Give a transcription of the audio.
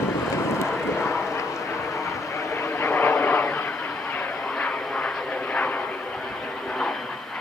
(no speech)